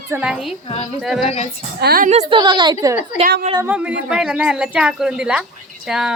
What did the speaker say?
नाही तर नुसतं बघायचं. त्यामुळं मम्मीने पहिल्यांदा ह्यांना चहा करून दिला. त्या.